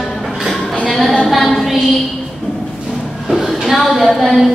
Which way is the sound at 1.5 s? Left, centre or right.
Centre.